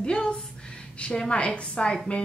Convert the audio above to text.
Videos, share my excitement.